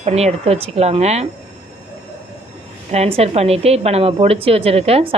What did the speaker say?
பண்ணி எடுத்து வச்சுக்கலாங்க. ட்ரான்ஸ்ஃபர் பண்ணிவிட்டு இப்போ நம்ம பொடிச்சு வச்சுருக்க.